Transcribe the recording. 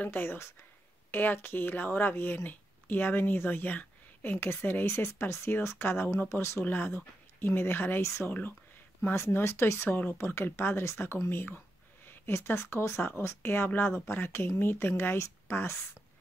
32. He aquí, la hora viene, y ha venido ya, en que seréis esparcidos cada uno por su lado, y me dejaréis solo. Mas no estoy solo, porque el Padre está conmigo. Estas cosas os he hablado para que en mí tengáis paz.